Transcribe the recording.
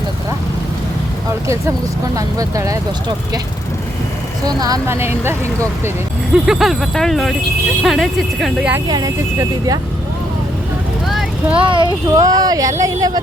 ಹತ್ರ ಅವಳು ಕೆಲಸ ಮುಗಿಸ್ಕೊಂಡು ಹಂಗೆ ಬರ್ತಾಳೆ ಬಸ್ ಸ್ಟಾಪ್ಗೆ. ಸೊ ನಾನು ಮನೆಯಿಂದ ಹಿಂಗೆ ಹೋಗ್ತಿದ್ದೀನಿ. ಅಲ್ಲಿ ಬರ್ತಾಳೆ ನೋಡಿ ಹಣೆ ಚಚ್ಕೊಂಡು. ಯಾಕೆ ಹಣೆ ಚಚ್ಕೊತಿದ್ಯಾ? ಹಾಯ್. ಓ, ಎಲ್ಲ ಇಲ್ಲೇ.